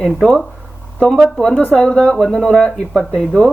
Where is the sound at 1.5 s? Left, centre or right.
Left.